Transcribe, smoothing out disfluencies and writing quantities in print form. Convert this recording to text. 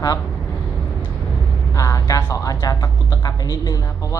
ครับ การสอนอาจจะตะกุกตะกักไปนิดนึงนะครับเพราะว่า